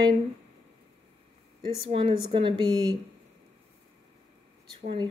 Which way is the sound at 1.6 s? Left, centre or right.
Centre.